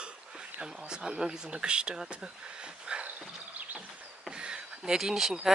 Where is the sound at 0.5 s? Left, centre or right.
Centre.